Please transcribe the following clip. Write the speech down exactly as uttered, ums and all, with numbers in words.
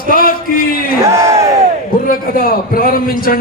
Key బుర్ర కథ ప్రారంభించండి.